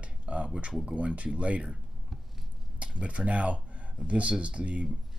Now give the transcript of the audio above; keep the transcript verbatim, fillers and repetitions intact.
uh, which we'll go into later. But for now, this is the